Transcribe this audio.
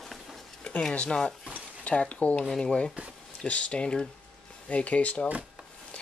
And it's not tactical in any way, just standard AK style.